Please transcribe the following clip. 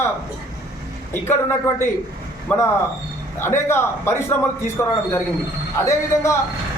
ఇక్కడ ఉన్నటువంటి మన అనేక పరిశ్రమలు తీసుకురావడం జరిగింది. అదేవిధంగా.